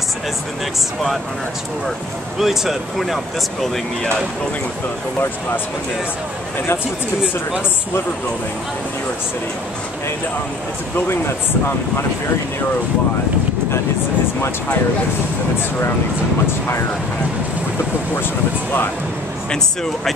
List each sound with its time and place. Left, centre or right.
2.3 s speech: centre
11.0 s speech: left